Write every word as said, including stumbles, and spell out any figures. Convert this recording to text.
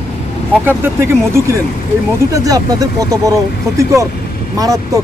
হকারদের থেকে মধু কিনেন, এই মধুটা যে আপনাদের কত বড় ক্ষতিকর, মারাত্মক।